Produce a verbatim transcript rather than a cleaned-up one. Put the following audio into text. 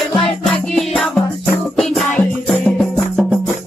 থাকি আমার সুখ নাই রে।